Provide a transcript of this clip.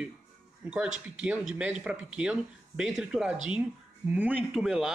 Um corte pequeno, de médio para pequeno, bem trituradinho, muito melado.